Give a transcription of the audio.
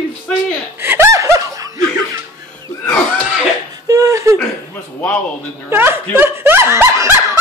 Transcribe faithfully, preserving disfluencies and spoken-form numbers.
Say it. They must have wallowed in their own puke.